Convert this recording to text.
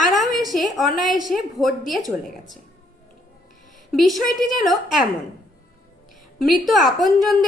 তারাও এসে অনায়াসে ভোট দিয়ে চলে গেছে। বিষয়টি যেন এমন, মৃত আপনজনদের।